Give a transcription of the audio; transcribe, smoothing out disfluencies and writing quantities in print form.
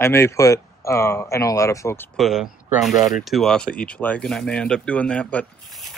I may put, I know a lot of folks put a ground rod or two off of each leg, and I may end up doing that, but